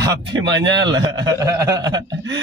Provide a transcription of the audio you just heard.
Api manyala.